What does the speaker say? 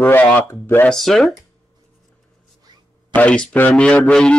Brock Boeser. Ice Premier Brady.